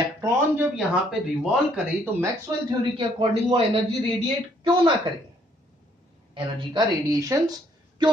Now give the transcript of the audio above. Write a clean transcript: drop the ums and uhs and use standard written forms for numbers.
Electron जब यहां पे रिवॉल्व करे तो मैक्सवेल थ्योरी के अकॉर्डिंग वो एनर्जी रेडिएट क्यों ना करे, एनर्जी का रेडिएशंस क्यों।